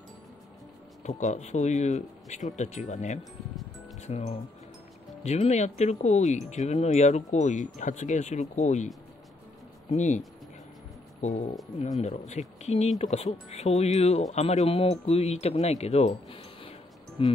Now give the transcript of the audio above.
とかそういう人たちがね、その自分のやってる行為、自分のやる行為、発言する行為にこうなんだろう、責任とかそういうあまり重く言いたくないけど、